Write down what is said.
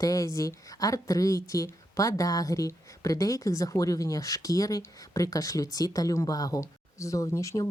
Тезі, артриті, подагрі, при деяких захворюваннях шкіри, при кашлюці та люмбаго. Зовнішньо.